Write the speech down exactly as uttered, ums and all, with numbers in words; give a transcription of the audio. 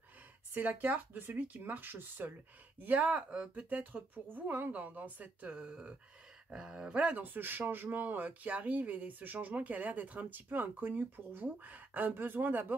C'est la carte de celui qui marche seul. Il y a euh, peut-être pour vous, hein, dans, dans cette, euh, euh, voilà, dans ce changement euh, qui arrive et ce changement qui a l'air d'être un petit peu inconnu pour vous, un besoin d'abord.